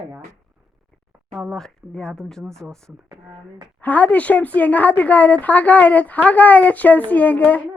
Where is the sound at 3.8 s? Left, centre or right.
Centre.